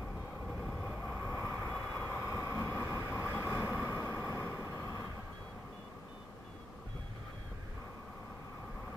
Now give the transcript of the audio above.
(no speech)